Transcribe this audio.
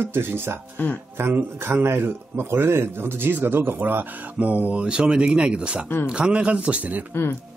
というふうにさ、考える。まあこれね、本当事実かどうかこれはもう証明できないけどさ、考え方としてね、